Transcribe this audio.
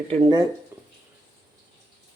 ഇട്ടുണ്ട്.